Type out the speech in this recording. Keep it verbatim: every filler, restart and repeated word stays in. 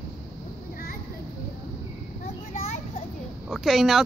Look what I could do. Look what I could do. Okay, now.